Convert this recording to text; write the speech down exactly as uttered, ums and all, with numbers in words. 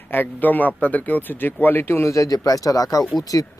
একদম আপনাদেরকে হচ্ছে যে কোয়ালিটি অনুযায়ী যে প্রাইসটা রাখা উচিত।